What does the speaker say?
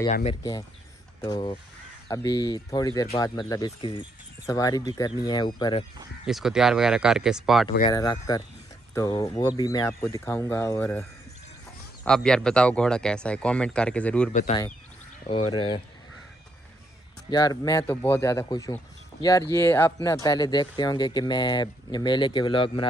आमिर के हैं। तो अभी थोड़ी देर बाद मतलब इसकी सवारी भी करनी है ऊपर, इसको तैयार वगैरह करके स्पॉट वगैरह रख कर, तो वो भी मैं आपको दिखाऊंगा। और अब यार बताओ घोड़ा कैसा है, कमेंट करके ज़रूर बताएं। और यार मैं तो बहुत ज़्यादा खुश हूँ यार। ये आप ना पहले देखते होंगे कि मैं मेले के व्लॉग बना।